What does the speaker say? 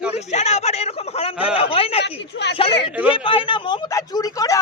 Police ছাড়া আবার এরকম হারামজাদা হয় নাকি? শালা দিয়ে পায় না, মমতা চুরি করে।